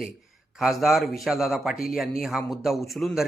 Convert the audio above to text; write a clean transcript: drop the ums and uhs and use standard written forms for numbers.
खासदार विशालदादा पाटील यांनी हा मुद्दा उचलून धरला.